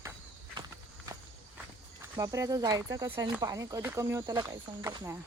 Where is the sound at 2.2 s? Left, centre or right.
Centre.